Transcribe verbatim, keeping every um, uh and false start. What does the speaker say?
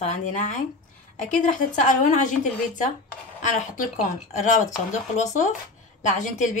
صار عندي ناعم. أكيد رح تتساءلوا وين عجينة البيتزا. أنا رح أحط لكم الرابط بصندوق الوصف لعجينة البيتزا.